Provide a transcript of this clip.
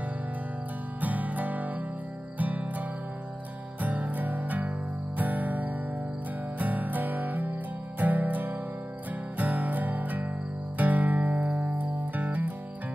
(no speech)